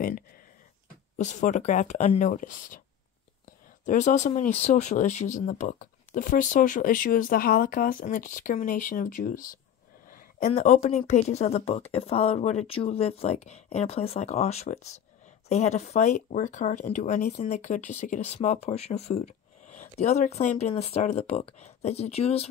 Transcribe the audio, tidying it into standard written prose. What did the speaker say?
Was photographed unnoticed. There is also many social issues in the book. The first social issue is the Holocaust and the discrimination of Jews. In the opening pages of the book, it followed what a Jew lived like in a place like Auschwitz. They had to fight, work hard, and do anything they could just to get a small portion of food. The author claimed in the start of the book that the Jews